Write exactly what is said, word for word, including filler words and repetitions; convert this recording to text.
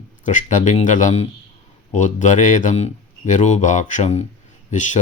கிருஷ்ணபிங்களம் ஊர்த்வரேதம் விரூபாக்ஷம் விஸ்வ.